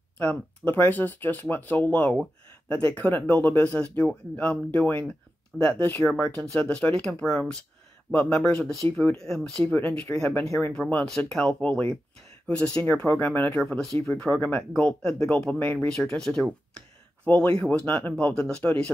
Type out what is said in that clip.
The prices just went so low that they couldn't build a business doing that this year, Martin said. The study confirms what members of the seafood industry have been hearing for months, said Cal Foley, who's a senior program manager for the seafood program at the Gulf of Maine Research Institute. Foley, who was not involved in the study, said